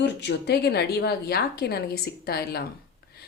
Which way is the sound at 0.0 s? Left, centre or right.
Left.